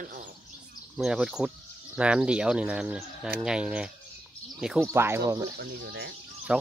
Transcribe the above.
มื้อนั้นเพิ่นขุดนานเดียวนี่ นานนี่ นานใหญ่แน่ นี่คุปลายพร้อม อันนี้อยู่แล้ว สอง